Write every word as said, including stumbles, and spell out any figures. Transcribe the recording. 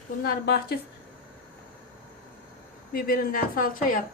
Bunlar bahçe biberinden salça yaptım.